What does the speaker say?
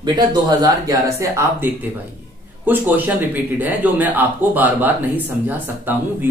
बेटा 2011 से आप देखते पाइए, कुछ क्वेश्चन रिपीटेड है जो मैं आपको बार बार नहीं समझा सकता हूं।